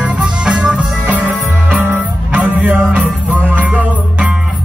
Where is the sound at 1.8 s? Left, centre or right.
Right.